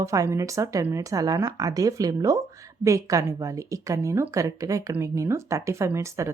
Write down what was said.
5 minutes are 10 minutes అలాన అదే ఫ్లేమ్లో bake కానివ్వాలి. ఇక్కడ నేను కరెక్ట్గా ఇక్కడ మీకు నేను 35 మినిట్స్ తర్వాత.